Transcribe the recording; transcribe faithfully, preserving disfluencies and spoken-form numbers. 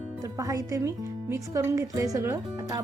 तर पहा, इथे मी मिक्स करून घेतलं आहे सगळं. आता.